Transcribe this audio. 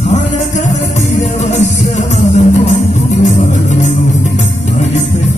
(no speech)